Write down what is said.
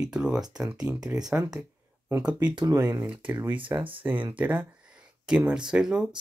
Capítulo bastante interesante, un capítulo en el que Luisa se entera que Marcelo